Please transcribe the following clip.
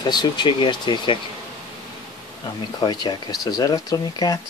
Feszültségértékek, amik hajtják ezt az elektronikát.